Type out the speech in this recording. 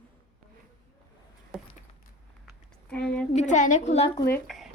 Bir tane kulaklık.